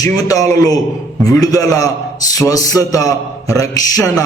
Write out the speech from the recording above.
జీవితాలలో విడుదల, స్వస్థత, రక్షణ.